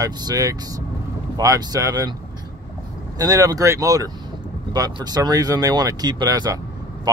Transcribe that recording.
5.6, 5.7, and they'd have a great motor. But for some reason, they want to keep it as a